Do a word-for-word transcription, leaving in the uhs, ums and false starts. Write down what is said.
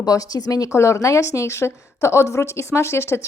Grubości zmieni kolor na jaśniejszy, to odwróć i smaż jeszcze.